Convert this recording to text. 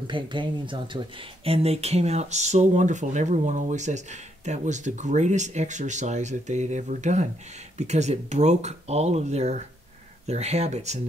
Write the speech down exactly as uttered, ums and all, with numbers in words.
And paint paintings onto it. And they came out so wonderful. And everyone always says that was the greatest exercise that they had ever done because it broke all of their their habits and.